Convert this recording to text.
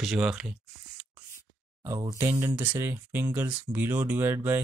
چې واخلي. او tangent د سره fingers below divide by.